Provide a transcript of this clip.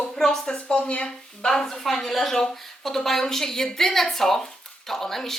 Proste spodnie, bardzo fajnie leżą, podobają mi się. Jedyne co, to one mi się